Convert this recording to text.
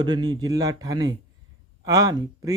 जिल्हा ठाणे आणि प्री.